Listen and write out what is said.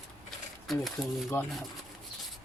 ใส่ไปครึ่งหนึ่งก่อนนะครับ